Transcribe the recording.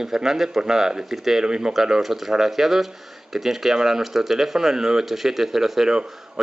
Fernández, pues nada, decirte lo mismo que a los otros agraciados, que tienes que llamar a nuestro teléfono, el 987 00.